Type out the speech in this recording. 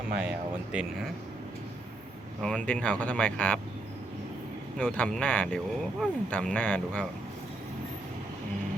ทำไมอ่ะโอวัลตินฮะ โอวัลตินเห่าเขาทำไมครับ ดูทำหน้าเดี๋ยวทำหน้าดูเขา